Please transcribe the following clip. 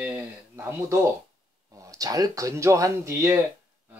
나무도 잘 건조한 뒤에.